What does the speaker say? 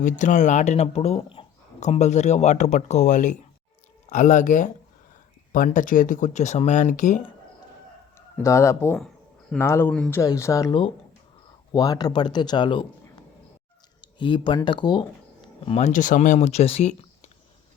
విత్తనాలు నాటినప్పుడు కంపల్సరీగా వాటర్ పట్టుకోవాలి. అలాగే పంట చేతికొచ్చే సమయానికి దాదాపు 4 నుంచి 5 సార్లు వాటర్ పడితే చాలు. ఈ పంటకు మంచి సమయం వచ్చేసి.